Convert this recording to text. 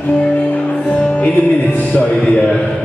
In a minute, sorry, the.